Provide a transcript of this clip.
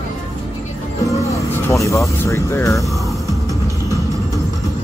It's 20 bucks right there.